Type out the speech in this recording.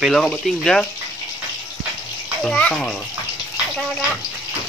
Bella kok tinggal. Gosong lho. Ora.